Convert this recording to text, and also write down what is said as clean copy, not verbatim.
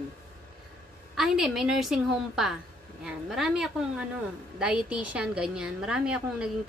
Ah, hindi, may nursing home pa. Yan. Marami akong ano, dietitian, ganyan. Marami akong naging